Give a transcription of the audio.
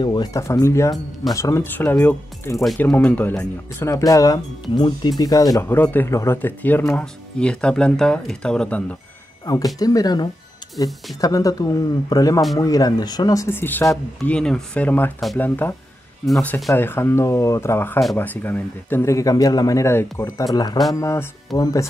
O esta familia, mayormente yo la veo en cualquier momento del año. Es una plaga muy típica de los brotes tiernos, y esta planta está brotando. Aunque esté en verano, esta planta tuvo un problema muy grande. Yo no sé si ya viene enferma esta planta, no se está dejando trabajar básicamente. Tendré que cambiar la manera de cortar las ramas o empezar.